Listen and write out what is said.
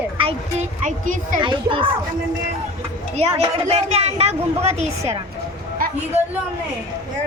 అయితే ఇక్కడ పెడితే అంట గుంపుగా తీసారంట. ఈ గదిలో ఉన్నాయి.